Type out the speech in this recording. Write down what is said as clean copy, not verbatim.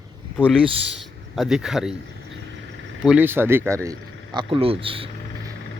Police अधिकारी, police अधिकारी, अकलूज.